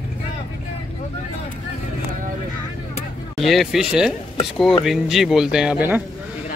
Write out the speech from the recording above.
ये फ़िश है, इसको रिंजी बोलते हैं यहाँ पे ना।